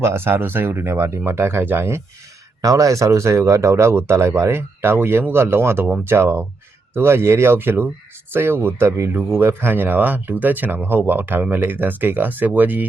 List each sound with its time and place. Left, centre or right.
0.0 s speech: right
2.6 s speech: right